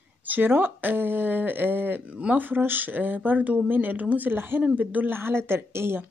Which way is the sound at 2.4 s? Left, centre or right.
Right.